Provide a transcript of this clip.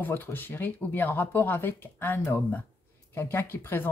Votre chéri, ou bien en rapport avec un homme. Quelqu'un qui présente.